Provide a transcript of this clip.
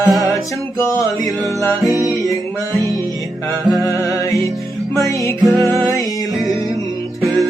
ฉันก็ลินไหลยังไม่ หาย ไม่เคยลืมเธอ